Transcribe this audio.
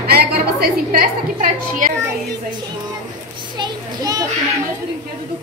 Aí agora vocês emprestam aqui pra tia. A Isa e o João. A gente tá tomando mais brinquedo do